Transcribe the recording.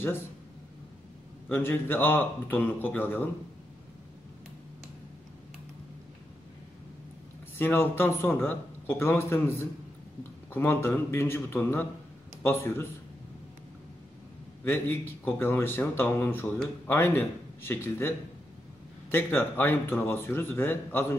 Öncelikle A butonunu kopyalayalım. Sinyal aldıktan sonra kopyalamak istediğimizin kumandanın birinci butonuna basıyoruz. Ve ilk kopyalama işlemi tamamlamış oluyor. Aynı şekilde tekrar aynı butona basıyoruz ve az önce